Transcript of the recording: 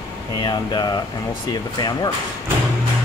And we'll see if the fan works.